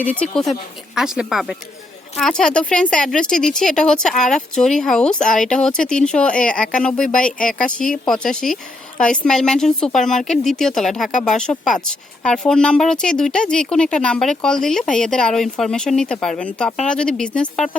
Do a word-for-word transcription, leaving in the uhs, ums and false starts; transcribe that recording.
দিচ্ছি কোথায় আসলে পাবেন। আচ্ছা, তো ফ্রেন্ডস, অ্যাড্রেসটি দিচ্ছি। এটা হচ্ছে আরাফ জরি হাউস, আর এটা হচ্ছে তিনশো একানব্বই বাই একাশি পঁচাশি, ইসমাইল mansion super market, দ্বিতীয় তলা, ঢাকা বারোশো পাঁচ। আর ফোন নাম্বার হচ্ছে এই দুইটা, যে কোনো একটা নাম্বারে কল দিলে ভাইয়াদের আরও ইনফরমেশন নিতে পারবেন। তো আপনারা যদি বিজনেস পারপাস।